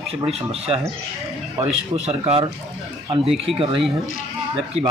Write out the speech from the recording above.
सबसे बड़ी समस्या है और इसको सरकार अनदेखी कर रही है, जबकि।